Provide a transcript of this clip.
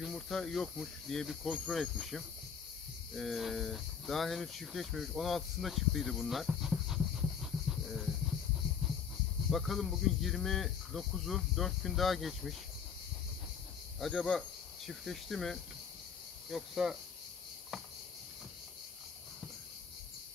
Yumurta yokmuş diye bir kontrol etmişim. Daha henüz çiftleşmemiş. 16'sında çıktıydı bunlar. Bakalım bugün 29'u, 4 gün daha geçmiş. Acaba çiftleşti mi? Yoksa